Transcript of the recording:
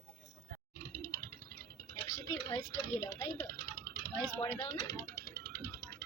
একসাথেই ভয়েসটা দিয়ে দাও, তাই তো? ভয়েস পরে দাও না।